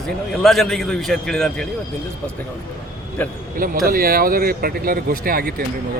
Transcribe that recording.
ಎಲ್ಲ ಜನರಿಗೆ ಇದು ವಿಷಯ ತಿಳಿದ ಅಂತ ಹೇಳಿ ಇವತ್ತಿನ ಸ್ಪಷ್ಟನೆ ಹೇಳ್ತೀನಿ. ಇಲ್ಲ, ಮೊದಲು ಯಾವುದೇ ಪರ್ಟಿಕ್ಯುಲರ್ ಘೋಷಣೆ ಆಗಿತ್ತೇನ್ರಿ ಮೊದಲು?